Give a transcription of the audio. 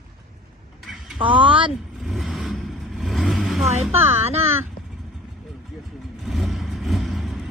ปอน ถอยป่านะ